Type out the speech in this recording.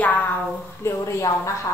าวๆเรียวๆนะคะ